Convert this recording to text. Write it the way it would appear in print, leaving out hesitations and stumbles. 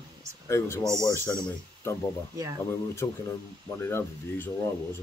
Even to my worst enemy, don't bother. Yeah. I mean, we were talking on one of the other views, or I was,